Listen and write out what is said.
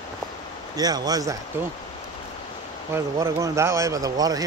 Yeah, why is that, though? Why is the water going that way, but the water here?